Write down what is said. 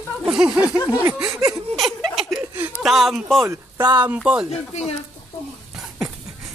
Sample! Sample!